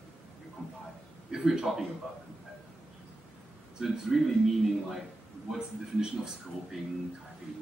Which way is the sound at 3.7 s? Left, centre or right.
Centre.